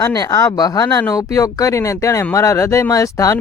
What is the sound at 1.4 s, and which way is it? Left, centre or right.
Speech, left.